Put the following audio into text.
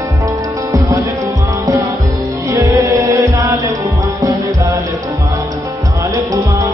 Nale kumana, ye nale kumana, ne bale kumana, nale kumana.